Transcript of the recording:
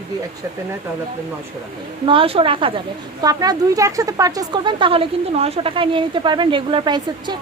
যদি একসাথে নেয় তাহলে আপনার 900 রাখা যাবে। 900 রাখা যাবে। তো আপনারা দুইটা একসাথে পারচেস করবেন, তাহলে কিন্তু 900 টাকায় নিয়ে নিতে পারবেন। রেগুলার প্রাইস হচ্ছে।